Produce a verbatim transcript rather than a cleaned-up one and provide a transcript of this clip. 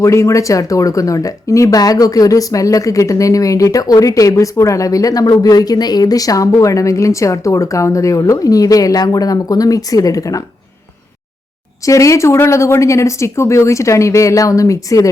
പൊടിയും കൂടെ ചേർത്ത് കൊടുക്കുന്നുണ്ട്. ഇനി ബാഗൊക്കെ ഒരു സ്മെല്ലൊക്കെ കിട്ടുന്നതിന് വേണ്ടിയിട്ട് ഒരു ടേബിൾ സ്പൂൺ അളവിൽ നമ്മൾ ഉപയോഗിക്കുന്ന ഏത് ഷാമ്പു വേണമെങ്കിലും ചേർത്ത് കൊടുക്കാവുന്നതേ ഉള്ളൂ. ഇനി ഇവയെല്ലാം കൂടെ നമുക്കൊന്ന് മിക്സ് ചെയ്തെടുക്കണം. ചെറിയ ചൂടുള്ളത് കൊണ്ട് ഞാനൊരു സ്റ്റിക്ക് ഉപയോഗിച്ചിട്ടാണ് ഇവയെല്ലാം ഒന്ന് മിക്സ് ചെയ്തെടുക്കുന്നത്.